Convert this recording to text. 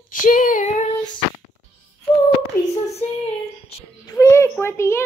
Cheers! 4 pieces each. 3.